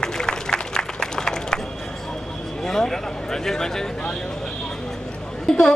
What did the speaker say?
తో.